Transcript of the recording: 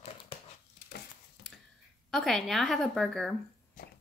Okay, now I have a burger.